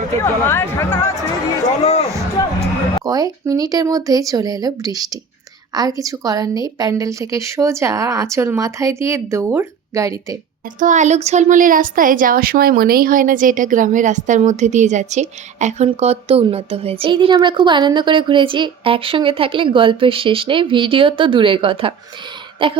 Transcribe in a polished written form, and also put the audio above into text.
কয়েক মিনিটের মধ্যেই চলে এলো বৃষ্টি। আর কিছু করার নেই, প্যান্ডেল থেকে সোজা আঁচল মাথায় দিয়ে দৌড় গাড়িতে। এত আলোক ঝলমলে রাস্তায় যাওয়ার সময় মনেই হয় না যে এটা গ্রামের রাস্তার মধ্যে দিয়ে যাচ্ছি। এখন কত উন্নত হয়েছে। এই দিন আমরা খুব আনন্দ করে ঘুরেছি। একসঙ্গে থাকলে গল্পের শেষ নেই, ভিডিও তো দূরের কথা। দেখো।